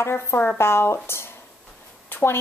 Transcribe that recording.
Water for about 20